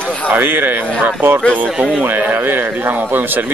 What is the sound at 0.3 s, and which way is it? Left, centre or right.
A man's voice, right.